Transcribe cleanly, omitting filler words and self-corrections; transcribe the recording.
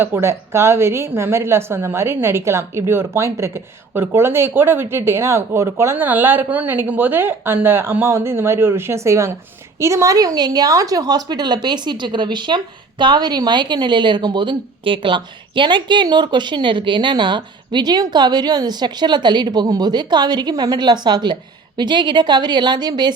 கூட Kaveri memory loss வந்த மாதிரி நடிக்கலாம். இப்படி ஒரு பாயிண்ட் இருக்குது. ஒரு குழந்தைய கூட விட்டுட்டு, ஏன்னா ஒரு குழந்தை நல்லா இருக்கணும்னு நினைக்கும் போது அந்த அம்மா வந்து இந்த மாதிரி ஒரு விஷயம் செய்வாங்க. இது மாதிரி இவங்க எங்கேயாச்சும் ஹாஸ்பிட்டலில் பேசிகிட்டு இருக்கிற விஷயம் காவேரி மயக்க நிலையில் இருக்கும்போதும் கேட்கலாம். எனக்கே இன்னொரு கொஷின் இருக்குது. என்னென்னா, விஜயும் காவேரியும் அந்த ஸ்ட்ரக்சரில் தள்ளிட்டு போகும்போது காவேரிக்கு மெமரி லாஸ் ஆகலை. விஜய்கிட்ட காவேரி எல்லாத்தையும் பேசி.